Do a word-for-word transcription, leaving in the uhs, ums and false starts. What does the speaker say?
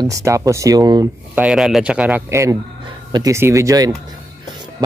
Tapos yung tie rod at saka rack end, pati C V joint.